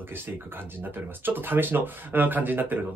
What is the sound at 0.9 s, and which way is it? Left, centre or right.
Speech, right.